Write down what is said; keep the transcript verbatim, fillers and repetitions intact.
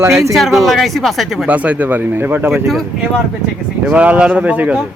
তিন চারবার লাগাইছি বাঁচাইতে পারি, বাঁচাইতে পারি নাই। কিন্তু এবারটা বেঁচে গেছে। এবার বেঁচে গেছে। এবার আল্লাহর বেঁচে গেছে।